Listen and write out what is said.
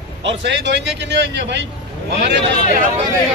और शहीद होंगे कि नहीं होंगे भाई? हमारे देश के।